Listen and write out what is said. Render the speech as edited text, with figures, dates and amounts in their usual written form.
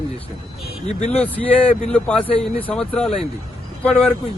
చేసింది. ఈ bill CAA bill pass అయ్యి ఇన్ని సంవత్సరాలైంది. ఇప్పటి వరకు.